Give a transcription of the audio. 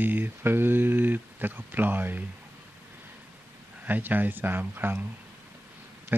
ฟืดแล้วก็ปล่อย หายใจ3 ครั้ง